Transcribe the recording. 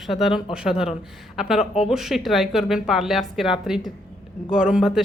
অসাধারণ অসাধারণ। আপনারা অবশ্যই ট্রাই করবেন পারলে আজকে রাত্রি গরম ভাতের।